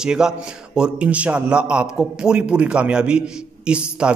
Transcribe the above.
और इंशाअल्लाह आपको पूरी पूरी कामयाबी इस।